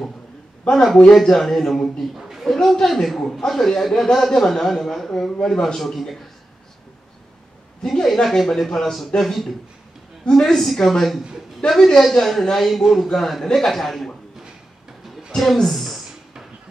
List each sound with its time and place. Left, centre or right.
0.7 s speech: left
1.2 s a man's voice: centre
2.1 s a woman's voice: centre
7.8 s a man's voice: centre
10.2 s a man's voice: centre
15.3 s a woman's voice: centre